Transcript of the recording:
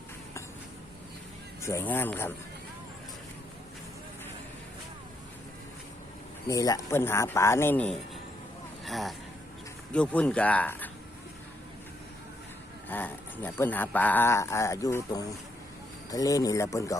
สวยงามครับ นี่แหละเพิ่นหาปลาในนี่ อยู่พุ่นกะ เนี่ยเพิ่นหาปลา อยู่ตรง ทะเลนี่แหละเพิ่นก็